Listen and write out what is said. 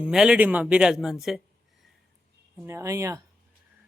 મેલડીમાં બિરાજમાન છે. અને અહીંયા.